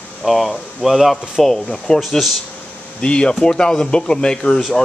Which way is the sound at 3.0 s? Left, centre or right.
Left.